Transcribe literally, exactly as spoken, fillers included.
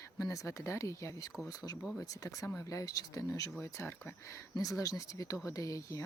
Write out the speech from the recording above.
Мене звати Дар'я, я військовослужбовець і так само являюсь частиною живої церкви. В незалежності від того, де я є.